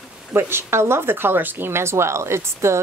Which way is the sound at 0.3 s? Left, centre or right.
Right.